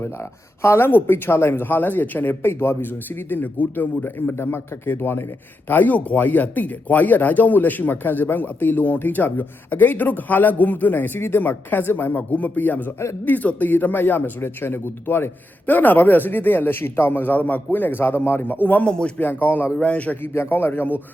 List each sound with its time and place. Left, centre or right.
0.0 s speech: left
18.9 s speech: centre
19.2 s speech: left
20.2 s speech: left